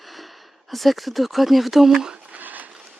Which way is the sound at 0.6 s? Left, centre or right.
Centre.